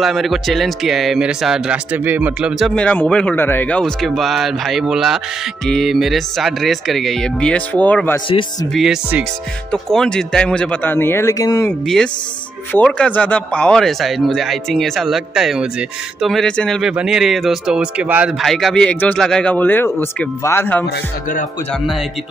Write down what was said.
मेरे को चैलेंज किया है मेरे साथ रास्ते पे, मतलब जब मेरा मोबाइल होल्डर आएगा उसके बाद भाई बोला कि मेरे साथ रेस करेगा ये BS4 versus BS6। तो कौन जीतता है मुझे पता नहीं है, लेकिन BS4 का ज़्यादा पावर है शायद, मुझे I think ऐसा लगता है मुझे। तो मेरे चैनल पे बने रहिए दोस्तों। उसके बाद भाई का भी एग्जॉस्ट लगाएगा बोले, उसके बाद हम अगर आपको जानना है कि।